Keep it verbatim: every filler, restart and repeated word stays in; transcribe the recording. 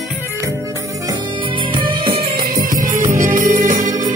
(no speech)